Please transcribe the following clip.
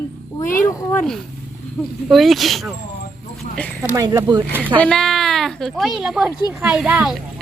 อุ้ยทุกคน อุ้ย ทำไมระเบิด เมื่อหน้า โอ้ยระเบิดขี้ใครได้